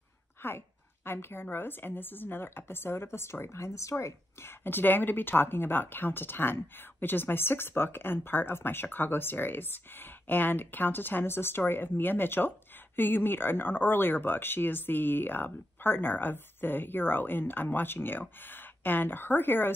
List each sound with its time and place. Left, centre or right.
0.4 s speech: left
3.9 s speech: left
4.6 s speech: left